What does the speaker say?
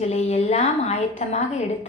எல்லாம் ஆயத்தமாக எடுத்து.